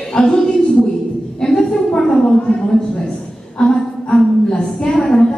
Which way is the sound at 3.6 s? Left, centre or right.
Left.